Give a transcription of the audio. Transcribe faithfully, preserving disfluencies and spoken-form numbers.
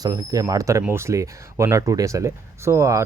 ಸಲ್ಲಿಕೆ ಮಾಡ್ತಾರೆ mostly one R two ಡೇಸಲ್ಲಿ. ಸೊ.